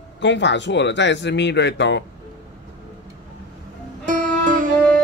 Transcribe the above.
弓法错了，再来是咪瑞哆。